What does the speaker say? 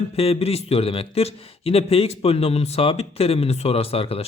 P1'i istiyor demektir. Yine Px polinomunun sabit terimini sorarsa arkadaşlar.